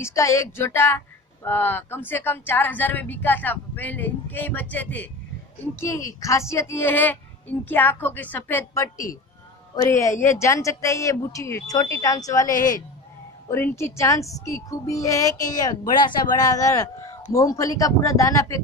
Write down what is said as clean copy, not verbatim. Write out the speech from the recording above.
इसका एक जोटा कम से कम 4000 में बिका था पहले। इनके ही बच्चे थे। इनकी खासियत ये है, इनकी आंखों की सफ़ेद पट्टी, और ये जान सकते हैं ये बूटी छोटी टांस वाले हैं। और इनकी चांस की खूबी ये है कि ये बड़ा सा बड़ा अगर मूंगफली का पूरा दाना फेंक।